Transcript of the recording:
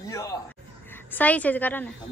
सही छै, करो ने।